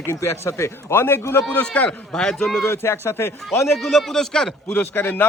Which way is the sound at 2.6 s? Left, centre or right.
Left.